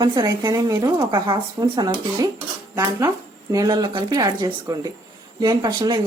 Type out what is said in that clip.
తప్పనిసరి అయితేనే మీరు ఒక హాఫ్ స్పూన్ శనగపిండి దాంట్లో నీళ్ళల్లో కలిపి యాడ్ చేసుకోండి. లేని పక్షంలో.